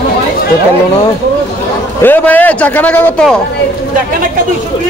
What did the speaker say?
না। এ ভাই, চাকা নাকা কত?